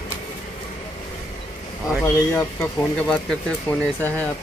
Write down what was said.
आप आ जाइए, आपका फ़ोन का बात करते हैं। फ़ोन ऐसा है आप।